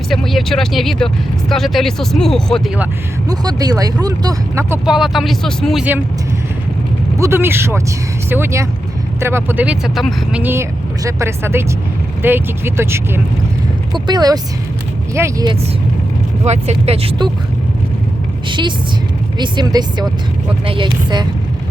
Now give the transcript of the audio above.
Моє вчорашнє відео, скажете, в лісосмугу ходила. Ну, ходила і ґрунту накопала там в лісосмузі. Буду мішати. Сьогодні треба подивитися, там мені вже пересадить деякі квіточки. Купили ось яєць 25 штук, 6,80 одне яйце.